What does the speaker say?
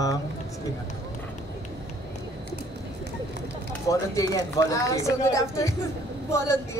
Sige na. Volunteer yan, volunteer. So good afternoon, volunteer.